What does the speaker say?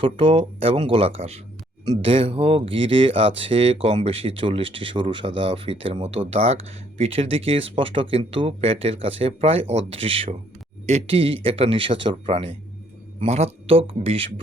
ছোট এবং গোলাকার। দেহ ঘিরে আছে কম বেশি 40টি সরু সাদা ফিতের মতো দাগ। পিঠের দিকে স্পষ্ট, কিন্তু পেটের কাছে প্রায় অদৃশ্য। এটি একটা নিশাচর প্রাণী, মারাত্মক বিষ।